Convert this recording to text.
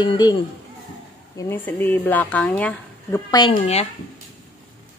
Dinding. Ini di belakangnya gepeng ya.